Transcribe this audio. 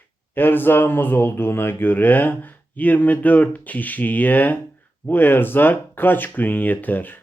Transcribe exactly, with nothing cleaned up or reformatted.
Erzağımız olduğuna göre yirmi dört kişiye bu erzak kaç gün yeter?